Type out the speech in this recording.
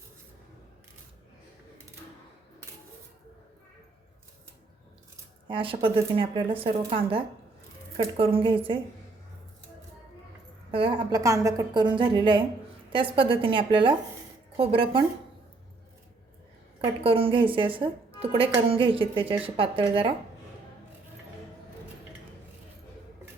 अशा पद्धतीने आपल्याला सर्व कांदा कट करून घ्यायचे. बघा, आपला कांदा कट करून झालेला आहे. त्याच पद्धतीने आपल्याला खोबरं पण कट करून घ्यायचे, असं तुकडे करून घ्यायचे त्याचे असे पातळ जरा.